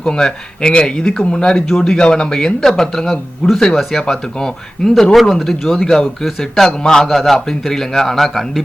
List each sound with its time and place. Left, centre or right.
0.0 s speech: centre
1.6 s speech: centre
2.0 s speech: left
4.0 s speech: centre
5.1 s speech: centre
6.8 s speech: centre